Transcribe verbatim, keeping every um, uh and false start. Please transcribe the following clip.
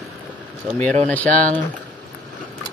So meron na siyang